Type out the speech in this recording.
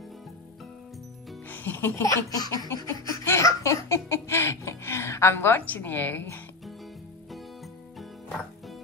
I'm watching you.